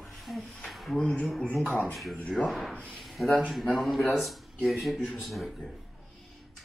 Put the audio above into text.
Evet. Burun ucu uzun kalmış gibi duruyor. Neden? Çünkü ben onun biraz gevşeyip düşmesini bekliyorum.